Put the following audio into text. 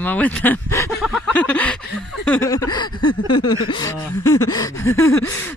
With them.